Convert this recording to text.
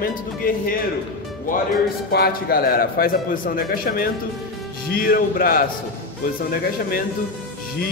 Do guerreiro, Warrior Squat, galera. Faz a posição de agachamento, gira o braço. Posição de agachamento, gira.